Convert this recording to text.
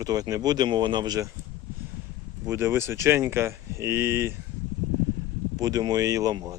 Не будемо, вона вже буде височенька, і будемо її ламати.